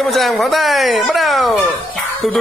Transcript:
Một tràng pháo tay bắt đầu.